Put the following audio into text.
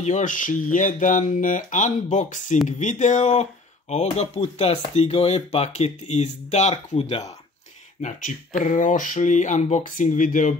Još jedan unboxing video. Ovoga puta stigao je paket iz Darkwooda. Znači, prošli unboxing video.